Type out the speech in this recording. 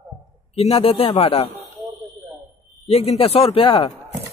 कितना देते हैं भाड़ा? एक दिन का 100 रुपया।